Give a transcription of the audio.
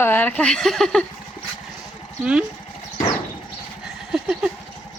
હરખા. હમ.